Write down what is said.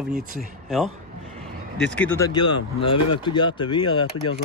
Rovnici, jo? Vždycky to tak dělám. Nevím, jak to děláte vy, ale já to dělám.